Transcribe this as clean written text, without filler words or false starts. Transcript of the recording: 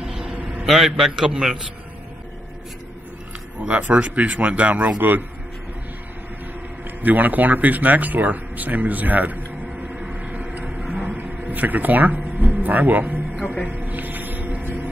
All right, back a couple minutes. Well, that first piece went down real good. Do you want a corner piece next, or same as you had? You take a corner? I will. Okay.